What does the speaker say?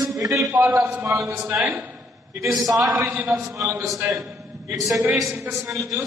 Middle part of small intestine. It is short region of small intestine. It secretes intestinal juice.